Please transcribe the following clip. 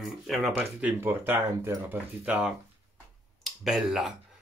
È una partita importante, è una partita bella.